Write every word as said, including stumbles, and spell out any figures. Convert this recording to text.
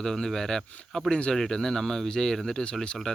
வந்து வேறு அப்படின்னு சொல்லிட்டு வந்து நம்ம விஜய் இருந்துட்டு சொல்லி சொல்கிறார்.